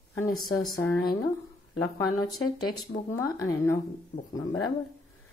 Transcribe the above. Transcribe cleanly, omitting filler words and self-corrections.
અને સ શરણાઈનો લખવાનો છે ટેક્સ્ટ બુકમાં અને નોટબુકમાં, બરાબર?